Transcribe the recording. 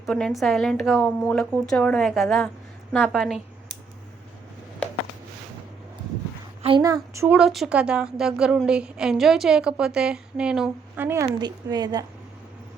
ఇప్పుడు నేను సైలెంట్గా ఓ మూల కూర్చోవడమే కదా నా పని. అయినా చూడొచ్చు కదా దగ్గరుండి, ఎంజాయ్ చేయకపోతే నేను అని అంది వేద.